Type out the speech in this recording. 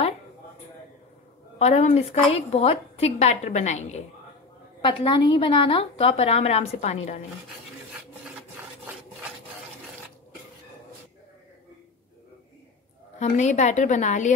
और अब हम इसका एक बहुत थिक बैटर बनाएंगे, पतला नहीं बनाना, तो आप आराम आराम से पानी डालें। हमने ये बैटर बना लिया।